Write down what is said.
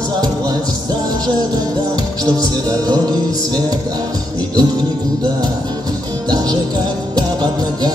Казалось даже тогда, что все дороги света идут в никуда, даже когда под ногами.